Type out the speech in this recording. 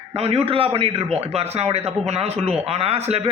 நம்ம நியூட்ரலாக பண்ணிகிட்டு இருப்போம். இப்போ அர்ச்சனாவுடைய தப்பு பண்ணாலும் சொல்லுவோம். ஆனால் சில பேர்.